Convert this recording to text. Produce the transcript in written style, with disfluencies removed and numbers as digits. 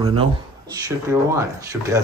All in all, should be all right. Should be able